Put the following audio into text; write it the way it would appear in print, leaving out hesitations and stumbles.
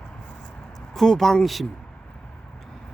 구방심.